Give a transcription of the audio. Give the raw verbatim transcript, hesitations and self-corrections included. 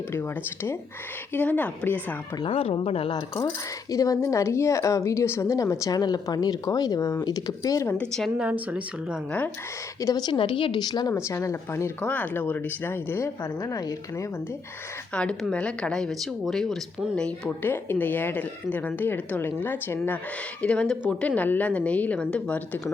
இப்படி உடச்சிட்டு இதை வந்து அப்படியே சாப்பிடலாம், ரொம்ப நல்லாயிருக்கும். இது வந்து நிறைய வீடியோஸ் வந்து நம்ம சேனலில் பண்ணியிருக்கோம். இது இதுக்கு பேர் வந்து சென்னான்னு சொல்லி சொல்லுவாங்க. இதை வச்சு நிறைய டிஷ்லாம் நம்ம சேனலில் பண்ணியிருக்கோம். அதில் ஒரு டிஷ் தான் இது. பாருங்கள், நான் ஏற்கனவே வந்து அடுப்பு மேலே கடாய் வச்சு ஒரே ஒரு ஸ்பூன் நெய் போட்டு இந்த ஏடல் இதை வந்து எடுத்தோம் இல்லைங்களா சென்னா, இதை வந்து போட்டு நல்லா அந்த நெய்யில் வந்து வறுத்துக்கணும்.